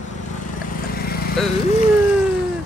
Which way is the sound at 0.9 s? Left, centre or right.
Left.